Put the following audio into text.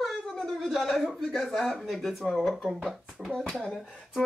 Another video, and I hope you guys are having a great one. Welcome back to my channel. To